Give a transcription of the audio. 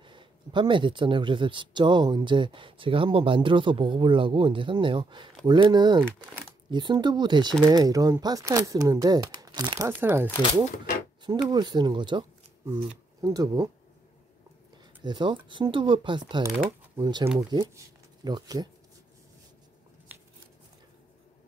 판매됐잖아요. 그래서 직접 이제 제가 한번 만들어서 먹어보려고 이제 샀네요. 원래는 이 순두부 대신에 이런 파스타를 쓰는데 이 파스타를 안 쓰고 순두부를 쓰는 거죠. 순두부. 그래서 순두부 파스타예요. 오늘 제목이 이렇게.